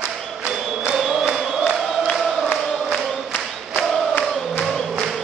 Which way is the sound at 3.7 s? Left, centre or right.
Left.